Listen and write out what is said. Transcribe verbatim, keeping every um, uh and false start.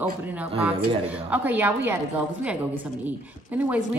Opening up boxes. Oh, yeah, we gotta go. Okay, y'all, we gotta go because we gotta go get something to eat. But anyways, we.